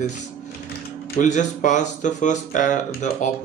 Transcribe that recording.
This we'll just pass the first the